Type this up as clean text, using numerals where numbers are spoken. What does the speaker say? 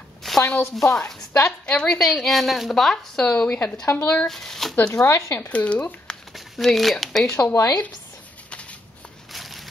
Finals box. That's everything in the box. So we had the tumbler, the dry shampoo, the facial wipes,